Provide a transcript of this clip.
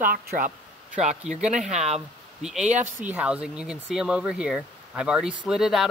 Stock truck, you're gonna have the AFC housing. You can see them over here. I've already slid it out.